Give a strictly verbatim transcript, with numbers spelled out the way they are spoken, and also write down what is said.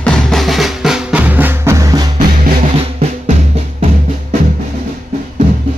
(no speech)